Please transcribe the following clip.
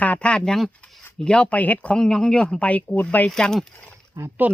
ขาดธาตุหยัง เดี๋ยวไปเฮ็ดของหยองอยู่ใบกูดใบจัง ต้น